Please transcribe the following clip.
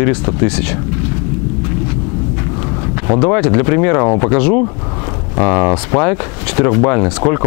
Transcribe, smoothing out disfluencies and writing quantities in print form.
400 тысяч. Вот давайте для примера вам покажу Спайк четырехбальный, сколько